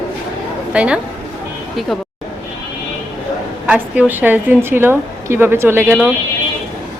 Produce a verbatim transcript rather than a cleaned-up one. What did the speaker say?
তাই না? কি খবর? আজকে ওর শেষ দিন ছিল, কিভাবে চলে গেল।